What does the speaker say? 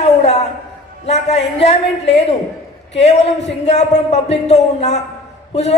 కూడా నాకు ఆ ఎంజాయ్మెంట్ లేదు. కేవలం సింగాపురం పబ్లిక్తో ఉన్న.